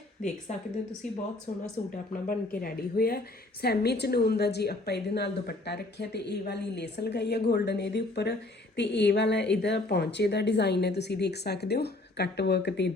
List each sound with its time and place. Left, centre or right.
0.5 s a woman's voice: left